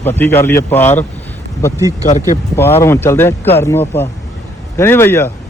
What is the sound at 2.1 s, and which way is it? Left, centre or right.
Speech, left.